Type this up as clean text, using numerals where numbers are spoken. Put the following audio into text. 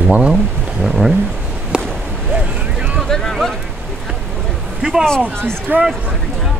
One out, is that right? 2 balls, 2 strikes.